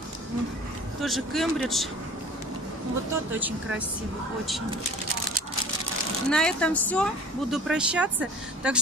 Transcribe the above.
Тоже Кембридж. Вот тот очень красивый, очень. На этом все. Буду прощаться. Так.